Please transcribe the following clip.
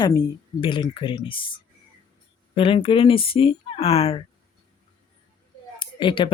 আমি বেলেন করে নিছি, আর এটা।